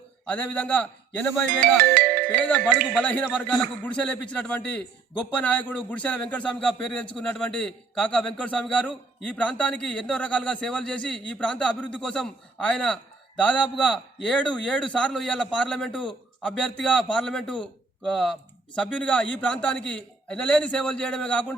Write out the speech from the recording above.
అదేవిధంగా 80,000 పేద బడుగు బలహీన వర్గాలకు గుడిసెలేపించినటువంటి గొప్ప నాయకుడు గుడిసెల వెంకటస్వామిగా పేరు తెచ్చుకున్నటువంటి కాకా వెంకటస్వామి గారు ఈ ప్రాంతానికి ఎన్నో రకాలుగా సేవలు చేసి ఈ ప్రాంత అభివృద్ధి కోసం ఆయన దాదాపుగా 7 సార్లు ఇవాళ పార్లమెంటు అభ్యర్థిగా, పార్లమెంటు సభ్యునిగా ఈ ప్రాంతానికి ఎనలేని సేవలు చేయడమే కాకుండా.